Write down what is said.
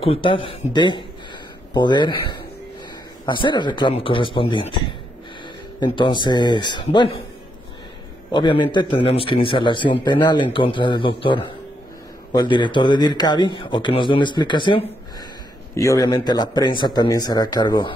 Facultad de poder hacer el reclamo correspondiente. Entonces, bueno, obviamente tendremos que iniciar la acción penal en contra del doctor o el director de DIRCAVI, o que nos dé una explicación, y obviamente la prensa también será cargo.